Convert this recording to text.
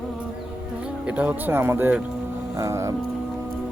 এটা হচ্ছে আমাদের।